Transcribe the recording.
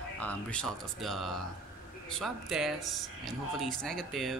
Result of the swab test, and hopefully it's negative.